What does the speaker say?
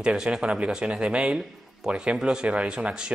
Integraciones con aplicaciones de mail, por ejemplo, si realiza una acción.